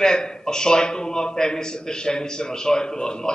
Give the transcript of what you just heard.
A sajtónak természetesen, hiszen a sajtó az nagy.